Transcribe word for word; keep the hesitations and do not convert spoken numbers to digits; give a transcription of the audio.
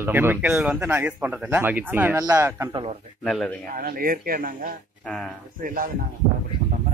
Chemical வந்து நான் use பண்ணுறதில்ல. மகிழ்ச்சிங்க. நல்லா கண்ட்ரோல் வருது. நல்லதுங்க. அதனால் இயற்கையாக நாங்கள் ஆ. விஷம் இல்லாத நாங்கள் சாகுபடி பண்ணுற மாதிரி.